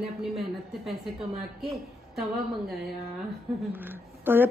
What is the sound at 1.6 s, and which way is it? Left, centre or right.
Speech, centre.